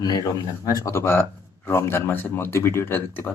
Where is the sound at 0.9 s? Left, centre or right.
Left.